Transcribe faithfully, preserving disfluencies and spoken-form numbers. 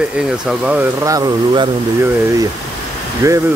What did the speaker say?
En El Salvador es raro los lugares donde llueve de día. Llueve.